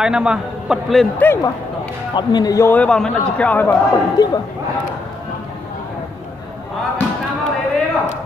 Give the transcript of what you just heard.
ណាបាទប៉ិតភ្លេនតិចបាទអត់មាននយោទេបាទមិនដាច់ចកឲ្យបាទប៉ិតបន្តិចបាទ។